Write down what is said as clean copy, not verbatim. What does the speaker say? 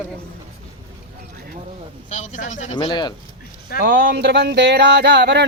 MLA గారు. ఓం ధ్రువంతే రాజా వరుణ.